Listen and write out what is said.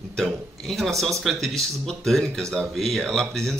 Então, em relação às características botânicas da aveia, ela apresenta